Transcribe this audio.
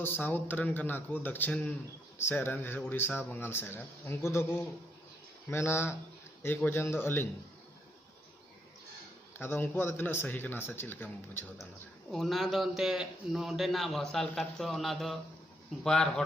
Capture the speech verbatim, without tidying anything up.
South rain कना को दक्षिण सेद रेन जैसे उड़ीसा बंगाल सेद रेन उनको दो को मेना एक वजन दो अलिंग। आदो उनकुवाग दो तिनाग सही कना से चेद लेकाम बुझाव दा? ᱚᱱᱟ ᱫᱚ ᱮᱱᱛᱮ ᱱᱚᱰᱮᱱᱟᱜ ᱵᱷᱟᱥᱟ ᱞᱮᱠᱟᱛᱮ ᱚᱱᱟ ᱫᱚ ᱵᱟᱨ ᱦᱚᱲ।